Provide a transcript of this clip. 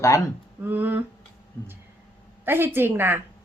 กัน แต่ที่จริงนะ